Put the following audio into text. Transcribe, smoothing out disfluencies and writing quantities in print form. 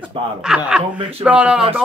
bottle. No. Don't mix it with the press.